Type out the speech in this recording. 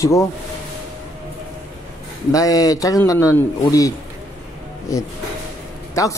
나의 짜증나는 우리.